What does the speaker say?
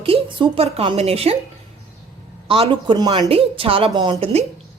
Super combination ఆలు కుర్మా అండి, చాలా బాగుంటుంది.